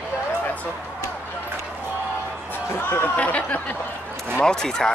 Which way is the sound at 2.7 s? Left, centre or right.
Left.